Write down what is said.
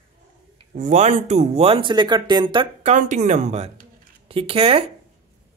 1 2 1 से लेकर 10 तक काउंटिंग नंबर, ठीक है।